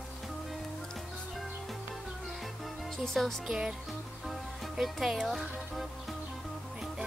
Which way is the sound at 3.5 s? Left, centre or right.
Centre.